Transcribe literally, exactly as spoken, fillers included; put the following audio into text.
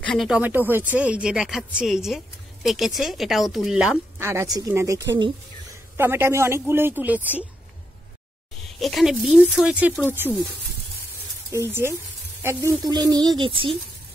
এখানে টমেটো হয়েছে, এই যে দেখাচ্ছে, এই যে পেকেছে, এটাও তুললাম। আর আছে কিনা দেখে নি। টমেটো আমি অনেকগুলোই তুলেছি। এখানে বিনস হয়েছে প্রচুর, এই যে একদিন তুলে নিয়ে গেছি।